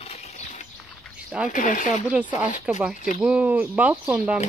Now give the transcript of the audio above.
İşte arkadaşlar burası arka bahçe. Bu balkondan.